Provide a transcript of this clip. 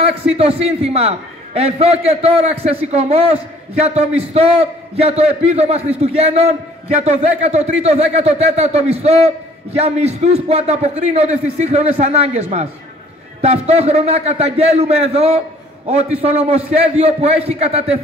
Αλλάξει το σύνθημα. Εδώ και τώρα ξεσηκωμός για το μισθό, για το επίδομα Χριστουγέννων, για το 13ο, 14ο μισθό, για μισθούς που ανταποκρίνονται στις σύγχρονες ανάγκες μας. Ταυτόχρονα καταγγέλουμε εδώ ότι στο νομοσχέδιο που έχει κατατεθεί